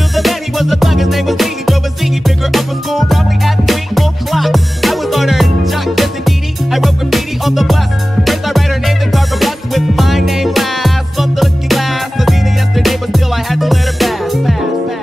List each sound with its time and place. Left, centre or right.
0.1 s music: centre